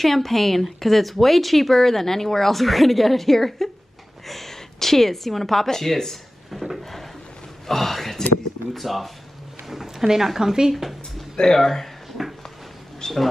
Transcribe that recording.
Champagne, because it's way cheaper than anywhere else we're going to get it here. Cheers. You want to pop it? Cheers. Oh, I got to take these boots off. Are they not comfy? They are. Just been